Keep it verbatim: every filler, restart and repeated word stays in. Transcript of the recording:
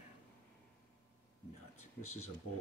Nut. This is a bolt.